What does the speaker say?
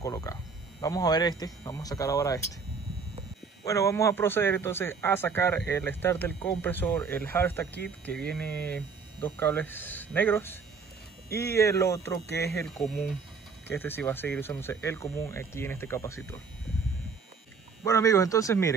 Colocado. Vamos a ver este, vamos a sacar ahora este. Bueno, vamos a proceder entonces a sacar el starter compresor, el Hardstart Kit, que viene dos cables negros, y el otro que es el común, que este sí va a seguir usándose el común aquí en este capacitor. Bueno amigos, entonces miren.